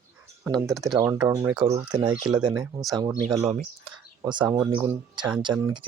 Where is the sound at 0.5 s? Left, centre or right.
Centre.